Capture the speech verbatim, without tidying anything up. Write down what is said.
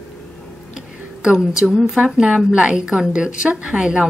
Công chúng Pháp Nam lại còn được rất hài lòng.